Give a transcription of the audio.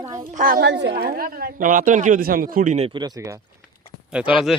আমার আত্মমান কি হচ্ছে, আমি খুঁড়ি নেই পুরা শিখা। তোরা যে।